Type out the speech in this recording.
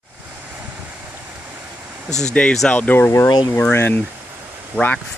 This is Dave's Outdoor World. We're in Rock